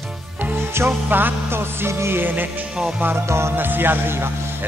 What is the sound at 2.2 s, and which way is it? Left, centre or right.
Music, right.